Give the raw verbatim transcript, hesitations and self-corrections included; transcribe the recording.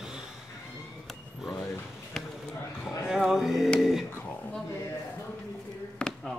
Ride. Call. Call. Oh.